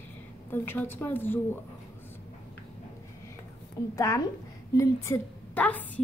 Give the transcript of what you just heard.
Dann schaut es mal so aus. Und dann nimmt sie das hier.